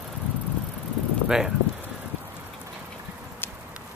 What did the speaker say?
Man.